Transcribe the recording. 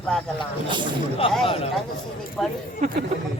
பார்க்கலாம். ஏய் தங்கச்சி, நீ படி.